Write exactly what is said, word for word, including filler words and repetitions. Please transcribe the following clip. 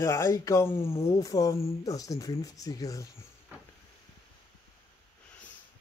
Dreigang Mofa aus den fünfzigern.